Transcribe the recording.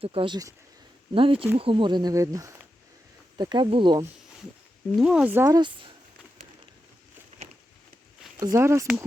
То кажуть, навіть і мухомори не видно. Таке було. Ну, а зараз.